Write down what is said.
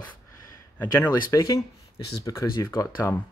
Now, generally speaking, this is because you've got